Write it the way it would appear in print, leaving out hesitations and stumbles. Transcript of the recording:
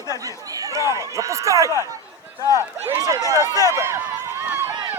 Давід, браво! Запускай! Давай! Так, Міша, ти на себе!